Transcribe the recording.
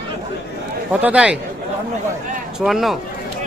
কত দেয়? 54।